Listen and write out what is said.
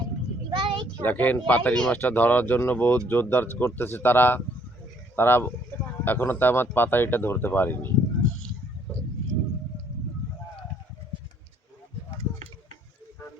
দেখেন পাতারি মাছটা ধরার জন্য বহুত জোরদার করতেছে তারা। তারা এখনো তেমন পাতারিটা ধরতে পারেনি।